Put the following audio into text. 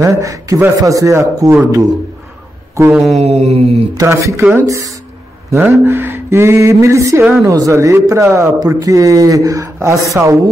Né, que vai fazer acordo com traficantes, né, e milicianos ali, porque a saúde.